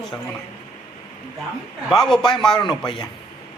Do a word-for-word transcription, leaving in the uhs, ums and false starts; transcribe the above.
Salmana. Babu பையன் மாறணும் பையன்.